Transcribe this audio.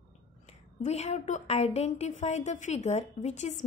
We have to identify the figure which is